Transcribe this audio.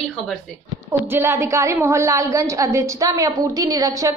खबर से। उप जिलाधिकारी मोहनलालगंज अध्यक्षता में आपूर्ति निरीक्षक